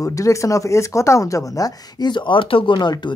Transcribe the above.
Direction of H कता हुन्छ भन्दा is orthogonal to.